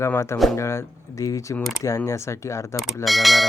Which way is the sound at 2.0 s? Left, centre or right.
Left.